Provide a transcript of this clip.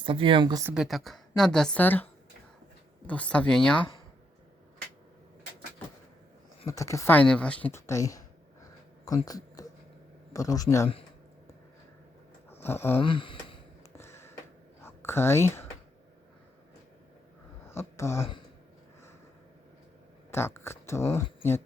Stawiłem go sobie tak na deser do ustawienia. Ma takie fajne właśnie tutaj kąt, różne. O. Okej. Opa. Tak, tu, nie.